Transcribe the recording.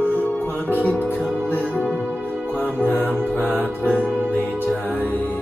ความคิดคำนึง ความงามตราตรึงในใจ